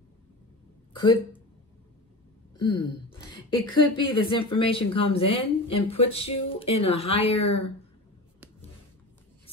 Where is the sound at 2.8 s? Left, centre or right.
Centre.